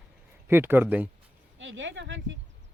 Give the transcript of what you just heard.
Fit કરી દઈ. એ દે તો હાંસી.